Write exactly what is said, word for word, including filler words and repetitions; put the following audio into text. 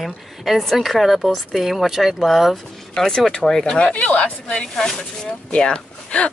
And it's Incredibles theme, which I love. I want to see what Tori got. The Elastic Lady? Can I switch with you? Yeah.